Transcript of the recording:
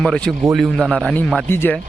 अशी गोल येऊन जाणार आणि माती जी आहे.